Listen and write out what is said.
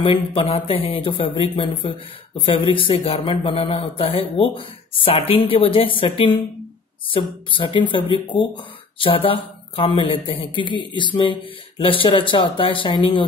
Garment बनाते हैं, जो फैब्रिक से गारमेंट बनाना होता है, वो साटिन के बजाय सटिन फैब्रिक को ज्यादा काम में लेते हैं, क्योंकि इसमें लस्चर अच्छा होता है, शाइनिंग।